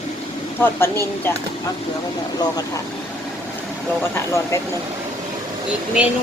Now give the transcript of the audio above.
ทอดปลานิลจ้ะหมักเกลือไว้แล้วรอกระทะ รอกระทะร้อนแป๊บนึง อีกเมนู